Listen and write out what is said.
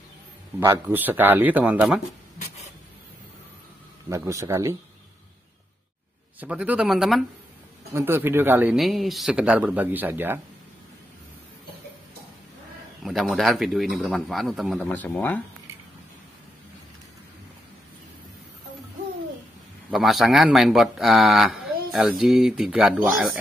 Bagus sekali teman-teman. Bagus sekali. Seperti itu teman-teman. Untuk video kali ini sekedar berbagi saja. Mudah-mudahan video ini bermanfaat untuk teman-teman semua. Pemasangan mainboard LG 32LR.